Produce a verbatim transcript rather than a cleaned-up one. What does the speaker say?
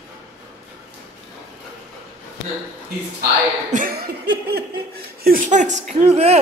He's tired. He's like, screw that.